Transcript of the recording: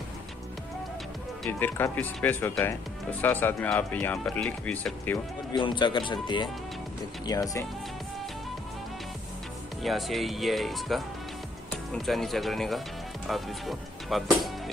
इधर काफ़ी स्पेस होता है, तो साथ साथ में आप यहाँ पर लिख भी सकते हो और भी ऊंचा कर सकते हैं। यहाँ से ये इसका ऊंचा नीचा करने का आप इसको वापस।